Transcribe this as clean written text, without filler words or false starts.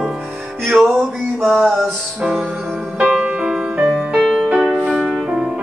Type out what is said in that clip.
呼びます。